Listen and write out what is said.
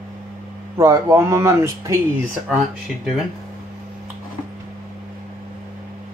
Right, while my mum's peas are actually doing.